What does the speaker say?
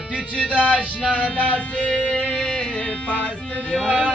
تی چی داشنا داسې پاست.